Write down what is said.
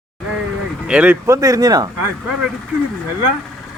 ഏല ഇപ്പം തിരിഞ്ഞിനാ? ആ, ഇപ്പൊ റെഡിക്ക് തിരിഞ്ഞു അല്ല.